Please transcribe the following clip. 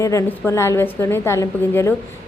2 స్పూన్ల ఆయిల్ వేసుకొని తాలింపు గింజలు.